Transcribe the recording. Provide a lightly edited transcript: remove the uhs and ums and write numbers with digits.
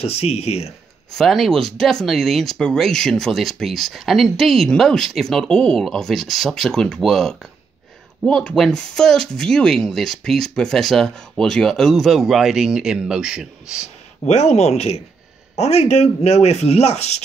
To see here. Fanny was definitely the inspiration for this piece, and indeed most, if not all, of his subsequent work. What, when first viewing this piece, Professor, was your overriding emotions? Well, Monty, I don't know if lust